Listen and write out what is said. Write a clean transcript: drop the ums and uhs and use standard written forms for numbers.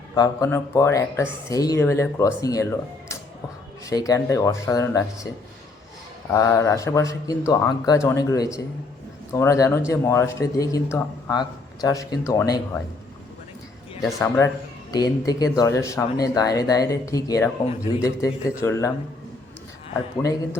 টপকানোর পর একটা সেই লেভেলের ক্রসিং এলো, সেইখানটায় অসাধারণ লাগছে। আর আশেপাশে কিন্তু আখ গাছ অনেক রয়েছে। তোমরা জানো যে মহারাষ্ট্রের দিকে কিন্তু আখ চাষ কিন্তু অনেক হয়। জাস্ট আমরা ট্রেন থেকে দরজার সামনে দাঁড়িয়ে দাঁড়িয়ে ঠিক এরকম ভিউ দেখতে দেখতে চললাম। আর পুনে কিন্তু।